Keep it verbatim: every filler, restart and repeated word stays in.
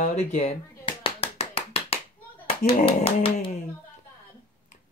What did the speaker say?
Out again. Yay!